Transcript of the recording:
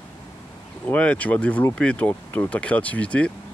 Ouais, tu vas développer ta créativité.